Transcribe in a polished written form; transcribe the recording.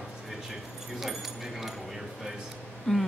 It's itching. He was like making like a weird face.